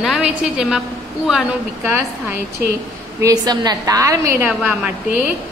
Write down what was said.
બનાવે છે, જેમાં કુકુઆનો વિકાસ થાય છે. રેશમના તાર મેળવવા માટે.